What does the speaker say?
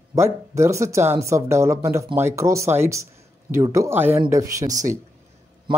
But there is a chance of development of microcytes due to iron deficiency.